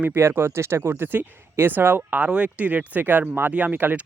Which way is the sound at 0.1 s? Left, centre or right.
Right.